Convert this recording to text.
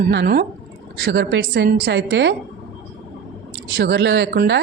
Sugar patients అయితే sugar లేకుండా.